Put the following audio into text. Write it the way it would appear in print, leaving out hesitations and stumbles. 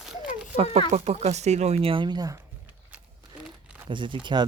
Bak bak bak bak, gazeteyle oynuyor Almila. Gazete kağıdı.